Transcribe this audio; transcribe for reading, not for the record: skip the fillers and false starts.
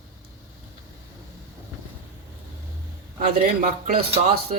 ಆದರೆ ಮಕ್ಕಳ ಸಾಸ್.